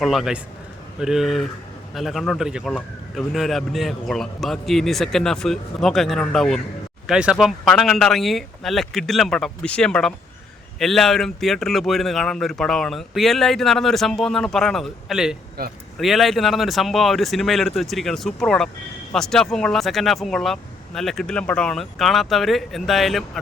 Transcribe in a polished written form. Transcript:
കൊള്ളാം ഗൈസ്, ഒരു നല്ല കണ്ടോണ്ടിരിക്കുക, കൊള്ളാം. ടൊവിനോയുടെ അഭിനയമൊക്കെ കൊള്ളാം. ബാക്കി ഇനി സെക്കൻഡ് ഹാഫ് നോക്കാം എങ്ങനെ ഉണ്ടാവുമെന്ന്. ഗൈസ്, അപ്പം പടം കണ്ടിറങ്ങി. നല്ല കിടിലം പടം, വിഷയം പടം. എല്ലാവരും തിയേറ്ററിൽ പോയിരുന്ന് കാണേണ്ട ഒരു പടമാണ്. റിയലായിട്ട് നടന്ന ഒരു സംഭവം എന്നാണ് പറയണത്, അല്ലേ? റിയലായിട്ട് നടന്ന ഒരു സംഭവം അവർ സിനിമയിലെടുത്ത് വെച്ചിരിക്കുകയാണ്. സൂപ്പർ പടം. ഫസ്റ്റ് ഹാഫും കൊള്ളാം, സെക്കൻഡ് ഹാഫും കൊള്ളാം. നല്ല കിടിലം പടമാണ്. കാണാത്തവർ എന്തായാലും.